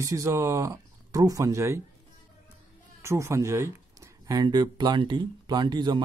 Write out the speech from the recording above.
This is a true fungi and Plantae. Plantae is a